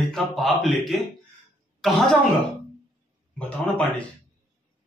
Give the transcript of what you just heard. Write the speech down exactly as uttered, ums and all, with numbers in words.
इतना पाप लेके कहां जाऊंगा, बताओ ना पांडे जी।